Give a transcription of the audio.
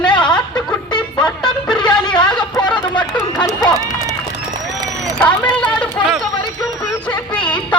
ஆட்டுக்குட்டி பட்டன் பிரியாணி ஆக போறது மட்டும் கன்ஃபார்ம். தமிழ்நாடு பொறுத்த வரைக்கும் பிஜேபி.